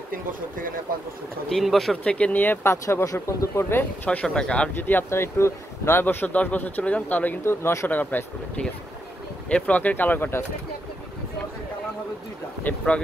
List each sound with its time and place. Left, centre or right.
1.5 s speech: centre
2.0 s speech: centre
2.3 s speech: left
2.6 s speech: left
3.7 s speech: left
4.7 s speech: left
6.2 s speech: left
7.4 s speech: left
7.9 s speech: left
9.5 s speech: left
12.7 s speech: left